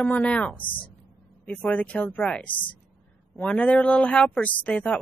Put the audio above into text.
Someone else before they killed Bryce. One of their little helpers they thought